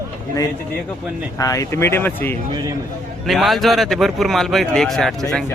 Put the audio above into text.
नाही. याच्यात एक पण नाही. हा, इथे मीडियमच आहे. मीडियम. नाही, माल जोरात आहे, भरपूर माल बघितले 108चे चांगले.